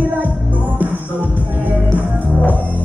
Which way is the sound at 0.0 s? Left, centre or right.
Right.